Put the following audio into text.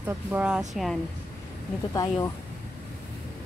Toothbrush yan. Dito tayo.